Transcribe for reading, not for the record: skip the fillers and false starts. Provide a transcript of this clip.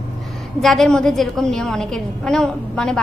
যাদের মধ্যে যেরকম নিয়ম, অনেকের মানে মানে।